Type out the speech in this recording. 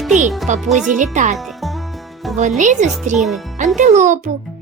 Ти, папузі, літати. Вони зустріли антилопу.